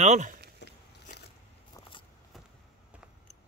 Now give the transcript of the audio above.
Down.